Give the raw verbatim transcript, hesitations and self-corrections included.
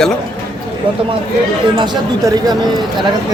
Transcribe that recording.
গেল? গত মাসে, এই মাসের দুই তারিখে আমি এলাকা।